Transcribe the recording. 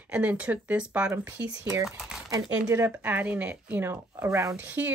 And then took this bottom piece here and ended up adding it, you know, around here.